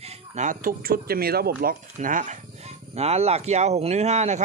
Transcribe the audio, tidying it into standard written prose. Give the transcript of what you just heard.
นะทุกชุดจะมีระบบล็อกนะฮะ นะหลักยาว6 นิ้ว 5นะครับ